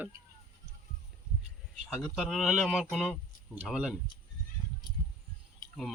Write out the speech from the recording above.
শাকের তরকারি হলে আমার কোনো ঝামেলা নেই।